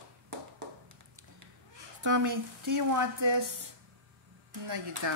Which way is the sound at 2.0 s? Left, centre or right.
Right.